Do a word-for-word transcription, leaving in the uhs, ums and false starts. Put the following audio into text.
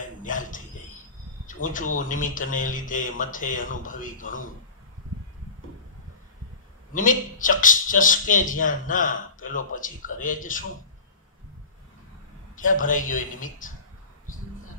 ન્યાલ થઈ જાય. ઊંચું નિમિત્તને લીધે મથે અનુભવી ઘણું. નિમિત્ત ચક્ષ ચસકે જ્યાં ના, પેલો પછી કરે જ શું? ક્યાં ભરાઈ ગયો એ નિમિત્ત?